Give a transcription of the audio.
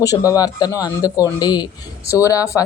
శుభవార్తను అందుకోండి. సూరా.